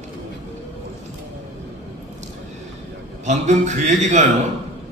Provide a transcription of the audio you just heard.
방금 그 얘기가요.